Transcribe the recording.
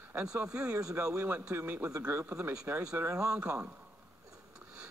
And so a few years ago, we went to meet with the group of the missionaries that are in Hong Kong.